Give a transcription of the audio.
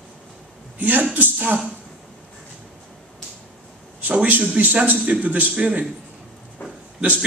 He had to stop. So we should be sensitive to the Spirit. The Spirit.